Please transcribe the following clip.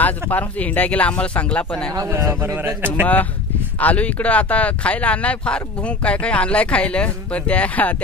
आज फार म्हणजे हिंडाय गेला, आम्हाला सांगला पण आहे. मग आलो इकडं, आता खायला आणलाय, फार भूक काय काय आणलाय खायला, पण त्या.